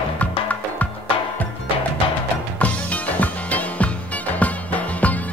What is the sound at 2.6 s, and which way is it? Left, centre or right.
Music, left.